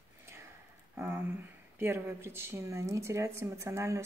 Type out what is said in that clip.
Первая причина – не терять эмоциональную